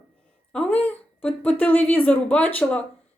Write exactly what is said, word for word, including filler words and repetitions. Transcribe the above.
Але по, по телевізору бачила.